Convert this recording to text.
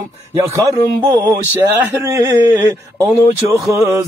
Yakarım bu şehri, onu çok.